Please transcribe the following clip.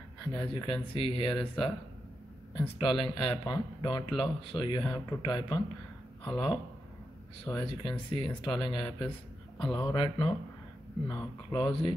And as you can see, here is the installing app on don't allow, so you have to type on allow. So as you can see, installing app is allow right now. Now close it.